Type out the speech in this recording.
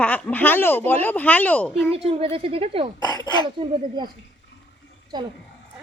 ভালো বলো, ভালো। তিন্নি চুল বেঁধেছে দেখেছো? চলো চুল বেঁধে দিয়ে আসো, চলো।